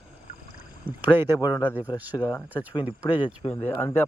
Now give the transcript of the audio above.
ఇప్పుడే అయితే పడి ఉంటుంది ఫ్రెష్గా, చచ్చిపోయింది, ఇప్పుడే చచ్చిపోయింది. అంటే.